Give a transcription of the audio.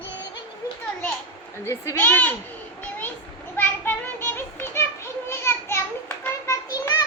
ভিতরে। জেসিবির ভেতরে। বারবার দেবীটা ভেঙে যাচ্ছে, আমি কি করে পাচ্ছি না।